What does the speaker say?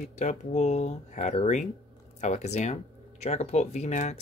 Dubwool, Hatterene, Alakazam, Dragapult VMAX,